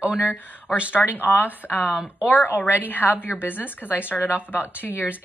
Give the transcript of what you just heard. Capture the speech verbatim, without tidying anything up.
owner or starting off, um, or already have your business, because I started off about two years.